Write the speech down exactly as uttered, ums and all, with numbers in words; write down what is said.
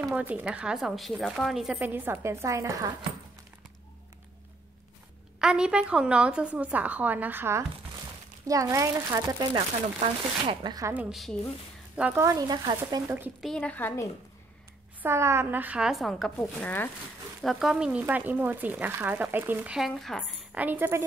โมจินะคะสองชิ้นแล้วก็อันนี้จะเป็นดินสอเปลี่ยนไส้นะคะ อันนี้เป็นของน้องจากสมุทรสาครนะคะ อย่างแรกนะคะจะเป็นแบบขนมปังซิกแพคนะคะหนึ่งชิ้น แล้วก็อันนี้นะคะจะเป็นตัวคิตตี้นะคะหนึ่งสลามนะคะสองกระปุกนะ แล้วก็มินิบันอิโมจินะคะ กับไอติมแท่งค่ะ อันนี้จะเป็น